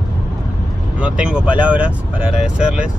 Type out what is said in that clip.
No tengo palabras para agradecerles.